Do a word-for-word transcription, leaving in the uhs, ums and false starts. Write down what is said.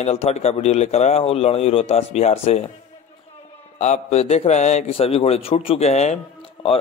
Third का video लेकर आया हूँ लड़ई रोहतास बिहार से। आप देख रहे हैं कि सभी घोड़े छूट चुके हैं और।